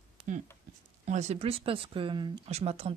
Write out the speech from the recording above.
Ouais, c'est plus parce que je m'attendais.